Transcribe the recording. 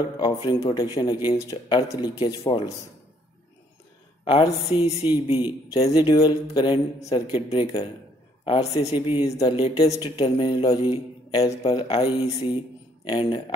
Offering protection against earth leakage faults. RCCB, Residual Current Circuit Breaker. RCCB is the latest terminology as per IEC and